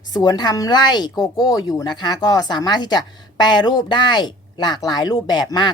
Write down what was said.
สวนทำไร่โกโก้อยู่นะคะ ก็สามารถที่จะแปรรูปได้หลากหลายรูปแบบมาก